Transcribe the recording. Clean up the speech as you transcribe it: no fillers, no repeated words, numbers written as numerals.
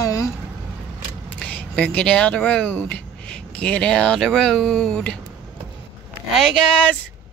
Better get out of the road. Get out of the road. Hey, guys.